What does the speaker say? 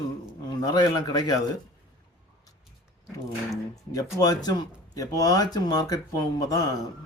நிறைய எல்லாம் கிடைக்காது. எப்போவாச்சும் மார்க்கெட் போகும்போது தான்.